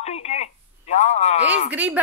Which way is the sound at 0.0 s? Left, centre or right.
Centre.